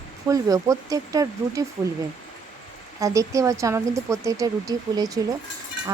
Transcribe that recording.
ফুলবেও, প্রত্যেকটা রুটি ফুলবে। আর দেখতে পাচ্ছ আমার কিন্তু প্রত্যেকটা রুটি ফুলেছিল।